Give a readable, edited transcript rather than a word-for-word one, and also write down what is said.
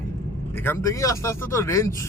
এখান থেকেই আস্তে আস্তে তো রেঞ্জ।